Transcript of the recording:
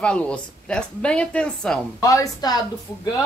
Louça. Presta bem atenção. Olha o estado do fogão.